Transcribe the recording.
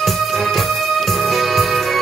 (no speech)